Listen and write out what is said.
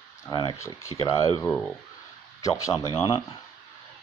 I don't actually kick it over or drop something on it.